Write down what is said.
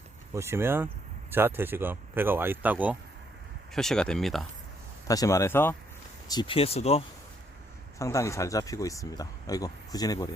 보시면 저한테 지금 배가 와 있다고 표시가 됩니다. 다시 말해서 GPS도 상당히 잘 잡히고 있습니다. 아이고, 부진해 버려.